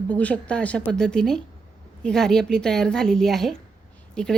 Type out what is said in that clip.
बघू शकता अशा पद्धतीने ही घारी आपली तयार झालेली आहे. इकडे.